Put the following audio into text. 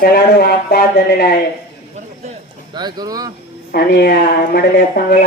खेळाडू हा बाद झालेला आहे. काय करू? आणि मंडळ या संघाला.